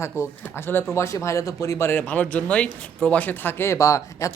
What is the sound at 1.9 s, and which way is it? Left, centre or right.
A woman's voice, left.